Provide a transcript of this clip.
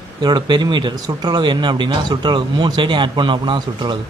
இதோட பெரிமீட்டர் சுற்றளவு என்ன அப்படின்னா, சுற்றளவு மூணு சைடையும் ஆட் பண்ணோம் அப்படின்னா சுற்றளவு.